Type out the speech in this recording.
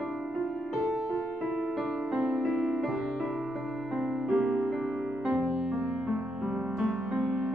(no speech)